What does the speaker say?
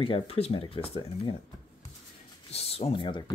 We got Prismatic Vista, and we got so many other